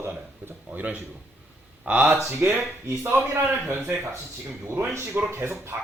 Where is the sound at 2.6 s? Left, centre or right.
Right.